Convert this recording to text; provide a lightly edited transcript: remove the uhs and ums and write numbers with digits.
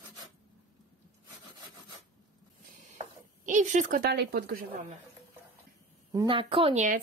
I wszystko dalej podgrzewamy. Na koniec.